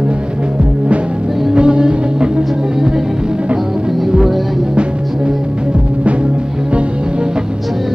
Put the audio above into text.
I'll be waiting. I'll be waiting.